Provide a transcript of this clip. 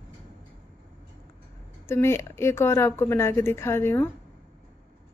तो मैं एक और आपको बना के दिखा रही हूँ।